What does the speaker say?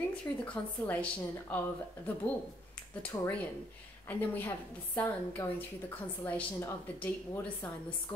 Through the constellation of the Bull, the Taurian, and then we have the sun going through the constellation of the deep water sign, the Scorpio.